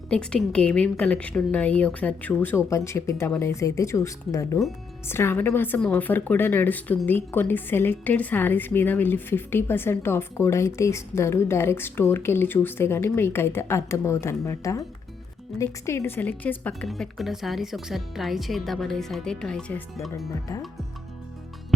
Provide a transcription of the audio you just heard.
Next ఇంకేమేం collection ఉన్నాయి ఒకసారి చూసి ఓపెన్ చేపిద్దాం అనేసి అయితే చూస్తున్నాను. శ్రావణ మాసం ఆఫర్ కూడా నడుస్తుంది. కొన్ని సెలెక్టెడ్ శారీస్ మీద వీళ్ళు 50% ఆఫ్ కూడా అయితే ఇస్తున్నారు. డైరెక్ట్ స్టోర్కి వెళ్ళి చూస్తే కానీ మీకైతే అర్థమవుతుంది అనమాట. నెక్స్ట్ నేను సెలెక్ట్ చేసి పక్కన పెట్టుకున్న శారీస్ ఒకసారి ట్రై చేద్దాం అనేసి అయితే ట్రై చేస్తున్నాను అనమాట.